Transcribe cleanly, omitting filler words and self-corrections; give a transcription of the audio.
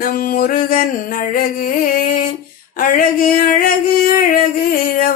நம் முருகன் அழகு அழகு அழகு அழகு.